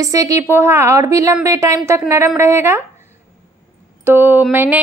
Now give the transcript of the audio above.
जिससे कि पोहा और भी लंबे टाइम तक नरम रहेगा। तो मैंने